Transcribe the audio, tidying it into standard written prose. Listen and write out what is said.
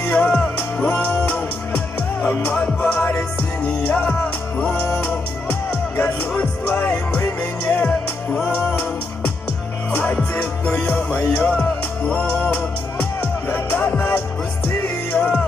А во дворе синяя, горжусь твоим именем. Хватит, ну ё-моё, братан, отпусти её.